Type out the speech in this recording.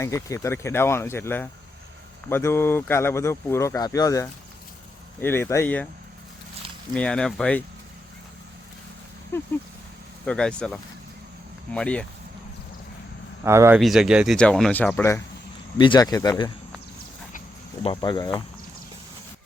કારણ કે ખેતર ખેડાવવાનું છે, એટલે બધું કાલે બધો પૂરો કાપ્યો છે, એ લેતા આવીએ મેં અને ભાઈ. તો ગાઈસ, ચલો મળીએ. હવે આવી જગ્યાએથી જવાનું છે આપણે બીજા ખેતરે. ઓ બાપા, ગયો.